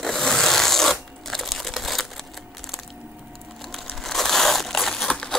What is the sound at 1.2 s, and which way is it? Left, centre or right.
Crumpling, centre.